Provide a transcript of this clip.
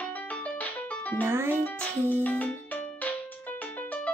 19.